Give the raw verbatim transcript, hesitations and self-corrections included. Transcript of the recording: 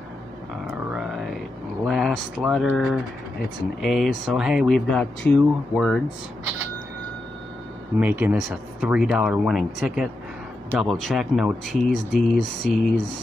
All right, last letter, it's an A. So hey, we've got two words, making this a three dollar winning ticket. Double check, no T's, D's, C's.